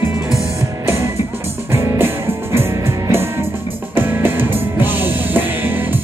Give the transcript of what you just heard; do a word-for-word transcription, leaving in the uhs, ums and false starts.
Wow.